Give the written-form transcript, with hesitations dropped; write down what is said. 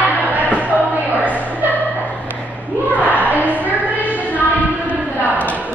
No, that's totally yours. Yeah, and the square footage does not include the balcony.